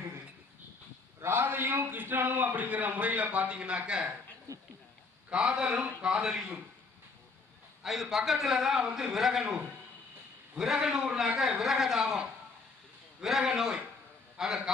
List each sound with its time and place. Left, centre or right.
1.2 s a man's voice: right; by 4.2 s centre
4.5 s speech: right
5.3 s a man's voice: centre
7.8 s a man's voice: centre
14.3 s a sound: centre